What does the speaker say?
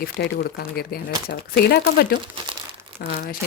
ഗിഫ്റ്റായിട്ട് കൊടുക്കാമെന്ന് കരുതി അങ്ങനെ വെച്ചാൽ അവർക്ക് സെയിലാക്കാൻ പറ്റും. പക്ഷേ.